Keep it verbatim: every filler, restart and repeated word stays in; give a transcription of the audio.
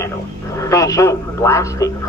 Beijing blasting.